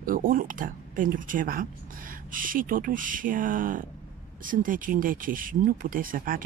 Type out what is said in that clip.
O luptă pentru ceva și totuși sunteți indeciși, nu puteți să faceți.